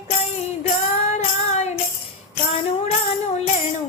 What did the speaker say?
કઈ ધરાય નહીં, કાનુડાનું લેણું.